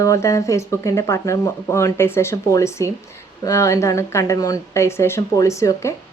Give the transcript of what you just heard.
അതുപോലെ തന്നെ ഫേസ്ബുക്കിന്റെ partner monetisation പോളിസിയും എന്താണ് കണ്ടന്റ് മോണിറ്റൈസേഷൻ പോളിസിയും ഒക്കെ.